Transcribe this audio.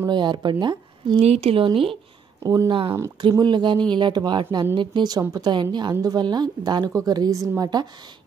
ఏర్పడిన నీటిలోని ఉన్న క్రిములు కానీ ఇలాంటి వాటిని అన్నిటినీ చంపుతాయండి. అందువల్ల దానికి ఒక రీజన్ మాట.